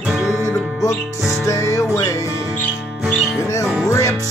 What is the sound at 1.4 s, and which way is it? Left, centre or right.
Music, left.